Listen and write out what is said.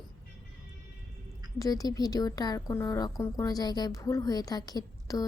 যদি ভিডিওটার কোনো রকম কোনো জায়গায় ভুল হয়ে থাকে তো।